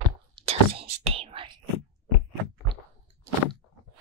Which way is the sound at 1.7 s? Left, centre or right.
Left.